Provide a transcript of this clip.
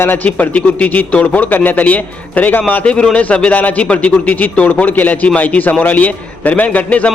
संविधानाची प्रतिकृतीची तोडफोड करण्यात आली आहे. तर एका माथेफिरूने संविधानाची प्रतिकृतीची तोडफोड केल्याची माहिती समोर आली आहे. दरम्यान घटनेसंबंधी.